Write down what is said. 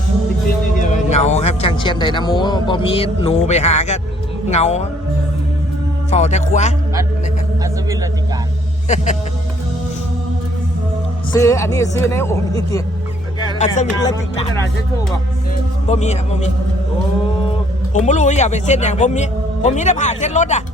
จริงๆไม่มีอะไร เหงาครับช่างเชียนไดนาโมบ่มีหนูไปหาก็เหงาเฝ้าแต่ครัว อัศวินราชการ ซื้ออันนี้ซื้อในโอมีเดีย อัศวินรัตติกาล กระดาษเช็ดชู่ป่ะ บ่มีครับบ่มี โอ้ ผมไม่รู้ว่าอย่าไปเซ็นอย่างผมมีแต่ผ่าเซ็นรถอ่ะ